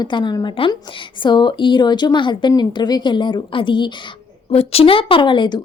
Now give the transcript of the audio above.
అనమాట. సో ఈరోజు మా హస్బెండ్ ఇంటర్వ్యూకి వెళ్ళారు. అది వచ్చినా పర్వాలేదు.